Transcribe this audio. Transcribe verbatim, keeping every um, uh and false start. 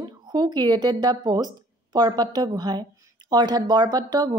Who created the post Borpatra Gohain? অৰ্থাৎ বৰপাত্ৰ।